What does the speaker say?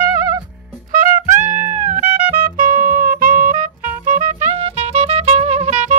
(no speech)